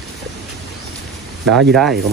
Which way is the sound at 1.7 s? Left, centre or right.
Centre.